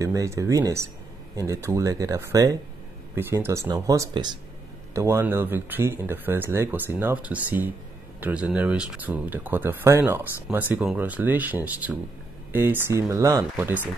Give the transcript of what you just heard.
Emerge the winners in the two-legged affair between Tottenham Hotspur. The 1-0 victory in the first leg was enough to see the Rossoneri to the quarterfinals. Massive congratulations to AC Milan for this.